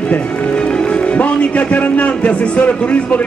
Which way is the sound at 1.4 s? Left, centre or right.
Left.